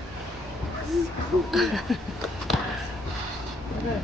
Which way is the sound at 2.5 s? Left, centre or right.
Centre.